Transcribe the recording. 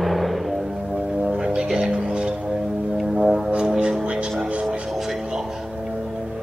Very big aircraft. 44 wingspan, 44 feet long.